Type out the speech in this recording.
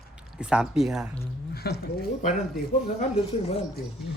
อีก3 ปีค่ะ โอ้ยปานนันตีความสำคัญลึกซึ้งปานนันตี